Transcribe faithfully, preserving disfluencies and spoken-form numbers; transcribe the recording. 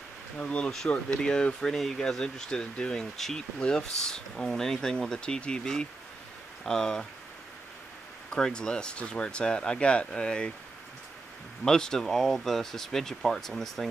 Another little short video for any of you guys interested in doing cheap lifts on anything with a T T V. Uh, Craigslist is where it's at. I got a most of all the suspension parts on this thing.